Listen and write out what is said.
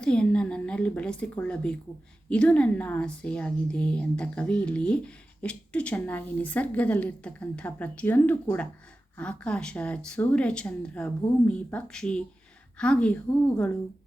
ನನ್ನಲ್ಲಿ ಬೆಳೆಸಿಕೊಳ್ಳಬೇಕು, ಇದು ನನ್ನ ಆಸೆಯಾಗಿದೆ ಅಂತ ಕವಿ ಇಲ್ಲಿ ಎಷ್ಟು ಚೆನ್ನಾಗಿ ನಿಸರ್ಗದಲ್ಲಿರ್ತಕ್ಕಂಥ ಪ್ರತಿಯೊಂದು ಕೂಡ, ಆಕಾಶ, ಸೂರ್ಯ, ಚಂದ್ರ, ಭೂಮಿ, ಪಕ್ಷಿ, ಹಾಗೆ ಹೂವುಗಳು.